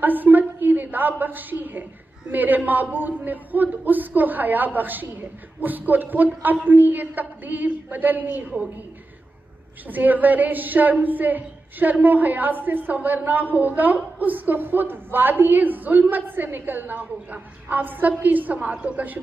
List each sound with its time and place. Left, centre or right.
0.0 s a sound: right
1.2 s a woman's voice: right
9.8 s a woman's voice: right